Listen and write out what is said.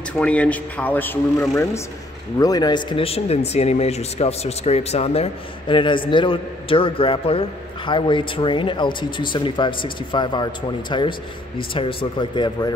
20-inch polished aluminum rims. Really nice condition, didn't see any major scuffs or scrapes on there. And it has Nitto DuraGrappler Highway Terrain LT275 65R20 tires. These tires look like they have right